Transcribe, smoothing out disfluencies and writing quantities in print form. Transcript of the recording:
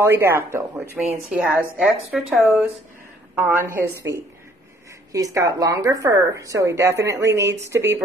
Polydactyl, which means he has extra toes on his feet. He's got longer fur, so he definitely needs to be